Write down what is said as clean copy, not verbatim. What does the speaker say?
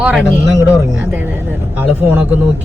കിടന്നങ്ങോട്ട് ഉറങ്ങി. അതെ അതെ അതെ. ആള് ഫോണൊക്കെ നോക്കി.